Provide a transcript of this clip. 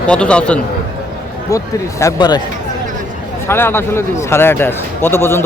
কত চাচ্ছেন? 32। একবারে? 28.5 হলে দিব। 28.5। কত পর্যন্ত?